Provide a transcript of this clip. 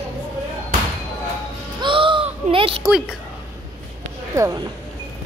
¡Oh! Nesquik. Pero bueno.